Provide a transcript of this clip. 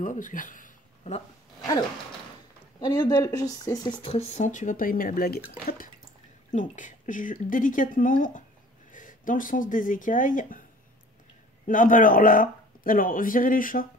Doigts parce que voilà. Alors, allez belle, je sais, c'est stressant, tu vas pas aimer la blague. Hop. Donc, délicatement, dans le sens des écailles. Non, bah alors là, alors, virer les chats.